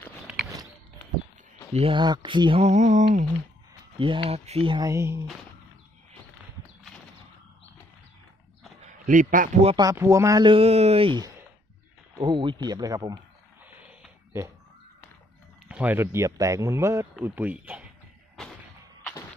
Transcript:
อยากสิฮ้อง อยากสิไห้ รีบปะผัวปะผัวมาเลย โอ้ย เหยียบเลยครับผม เฮ้ย ฮอยรถเหยียบแตกมันเมิด อุ้ยปุ้ย